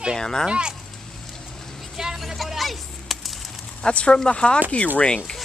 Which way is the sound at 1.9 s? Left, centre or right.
Centre.